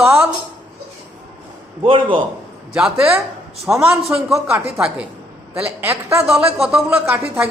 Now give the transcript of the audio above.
দল গড়ব যাতে সমান সংখ্যক কাঠি থাকে। তাহলে একটা দলে কতগুলো কাঠি থাকবে?